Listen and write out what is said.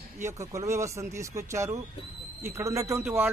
ఈ యొక్క కుల వ్యవస్థను తీసుకొచ్చారు. ఇక్కడ ఉన్నటువంటి వాళ్ళు.